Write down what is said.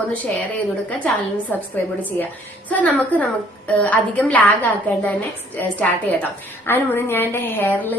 ഒന്ന് ഷെയർ ചെയ്ത് കൊടുക്കുക, ചാനൽ സബ്സ്ക്രൈബ് കൂടി ചെയ്യുക. സോ നമുക്ക് അധികം ലാഗ് ആക്കാണ്ട് തന്നെ സ്റ്റാർട്ട് ചെയ്യാം. അതിന് മുന്നേ ഞാൻ എന്റെ ഹെയറിൽ